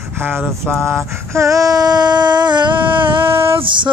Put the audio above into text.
How to fly.